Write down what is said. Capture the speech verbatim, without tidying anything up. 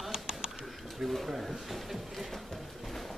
Привыкаем.